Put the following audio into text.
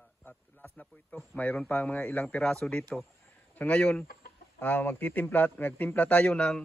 At last na po ito. Mayroon pa mga ilang piraso dito. So ngayon, magtimpla tayo ng